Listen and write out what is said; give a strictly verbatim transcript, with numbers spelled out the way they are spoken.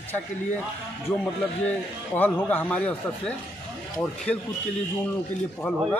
शिक्षा के लिए जो मतलब ये पहल होगा हमारे स्तर से और खेल कूद के लिए जो उन लोगों के लिए पहल होगा।